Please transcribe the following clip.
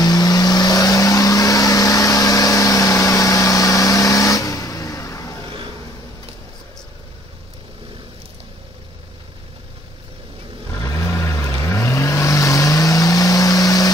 (no speech)